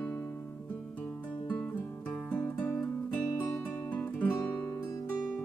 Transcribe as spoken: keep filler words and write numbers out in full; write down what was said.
(no speech)